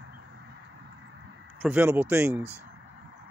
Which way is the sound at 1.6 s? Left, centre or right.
Centre.